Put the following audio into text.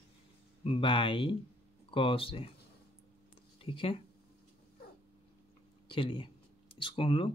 by cos A, ठीक है। चलिए इसको हम लोग।